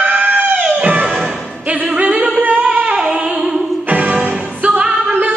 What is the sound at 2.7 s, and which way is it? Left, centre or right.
Singing, right.